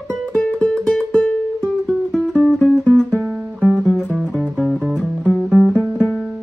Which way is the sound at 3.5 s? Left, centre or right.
Centre.